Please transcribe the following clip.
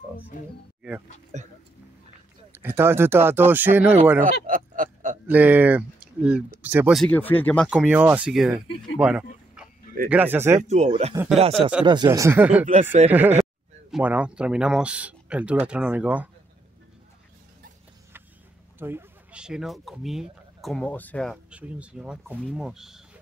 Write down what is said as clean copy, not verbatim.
Esto estaba todo lleno y bueno, se puede decir que fui el que más comió, así que bueno. Gracias, Es tu obra. Gracias, gracias. Un placer. Bueno, terminamos el tour astronómico. Estoy lleno, comí como, o sea, yo y un señor más comimos.